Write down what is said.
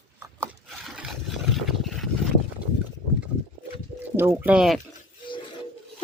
ลูกแรก